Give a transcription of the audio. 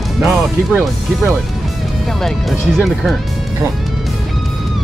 No, keep reeling, keep reeling. Gonna let it go. She's in the current. Come on.